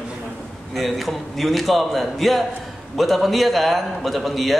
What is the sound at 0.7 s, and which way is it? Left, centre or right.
A man's voice, centre.